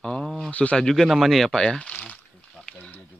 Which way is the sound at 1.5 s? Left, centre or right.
Centre.